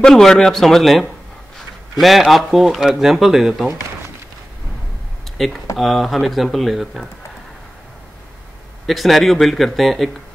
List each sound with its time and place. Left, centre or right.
0.0 s speech: centre
5.8 s speech: centre
8.8 s speech: centre